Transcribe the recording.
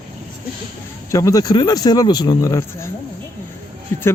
Camı da kırıyorlarsa helal olsun onlar artık. Bir.